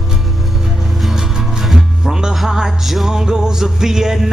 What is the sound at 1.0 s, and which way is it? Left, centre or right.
Music, centre.